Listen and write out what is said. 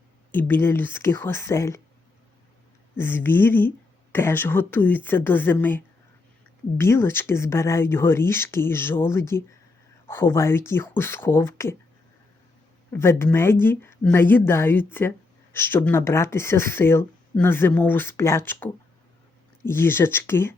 і біля людських осель. Звірі теж готуються до зими. Білочки збирають горішки і жолуді, ховають їх у сховки. Ведмеді наїдаються, щоб набратися сил на зимову сплячку. Їжачки.